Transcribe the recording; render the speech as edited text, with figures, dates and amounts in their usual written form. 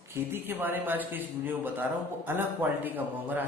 खेती के बारे में आज के इस वीडियो में बता रहा हूँ, वो अलग क्वालिटी का मोंगरा।